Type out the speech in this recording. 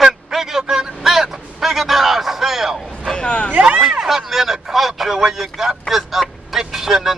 Bigger than this, bigger than ourselves. Yeah. We cutting in a culture where you got this addiction and